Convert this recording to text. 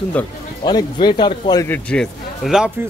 সুন্দর, অনেক বেটার কোয়ালিটির ড্রেস, রাফ।